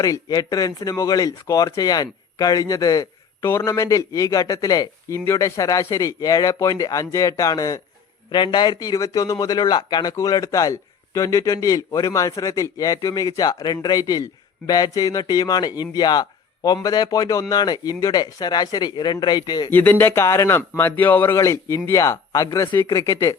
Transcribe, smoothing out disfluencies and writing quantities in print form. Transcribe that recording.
8 റൺസിന് മുകളിൽ സ്കോർ ചെയ്യാൻ കഴിഞ്ഞത്. ടൂർണമെന്റിൽ ഈ ഘട്ടത്തിലെ ഇന്ത്യയുടെ ശരാശരി 7.58 ആണ്. 2021 മുതലുള്ള കണക്കുകളെടുത്താൽ ട്വന്റി-20യിൽ ഒരു മത്സരത്തിൽ ഏറ്റവും മികച്ച റൺ റേറ്റിൽ ബാറ്റ് ചെയ്യുന്ന ടീമാണ് ഇന്ത്യ. 9.1 ആണ് ഇന്ത്യയുടെ ശരാശരി റൺ റേറ്റ്. ഇതിന്റെ കാരണം മധ്യ ഓവറുകളിൽ India aggressive cricket.